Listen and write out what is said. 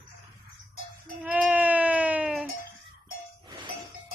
เออ